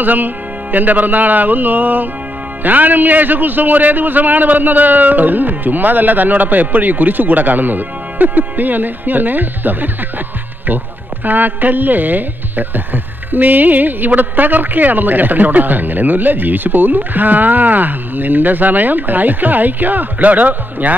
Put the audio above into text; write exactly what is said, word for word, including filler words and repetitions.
ദിവസം എന്റെ പിറന്നാളാകുന്നു. ഞാനും യേശുക്രിസ്തുവും ഒരേ ദിവസമാണ് പിറന്നത്. ചുമ്മാതല്ല തന്നോടൊപ്പം എപ്പോഴും ഈ കുരിശു കൂടെ കാണുന്നത്. നീ വന്നേ, നീ വന്നേ. ഓ ആക്കല്ലേ, നീ ഇവിടെ തകർക്കയാണെന്ന് കേട്ടല്ലോടാ. അങ്ങനെയൊന്നുമില്ല, ജീവിച്ചു പോകുന്നു. ആ, നിന്റെ സമയം ആയിക്കോ ആയിക്കോ. ഞാൻ.